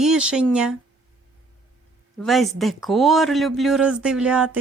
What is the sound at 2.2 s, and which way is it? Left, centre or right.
Speech, centre.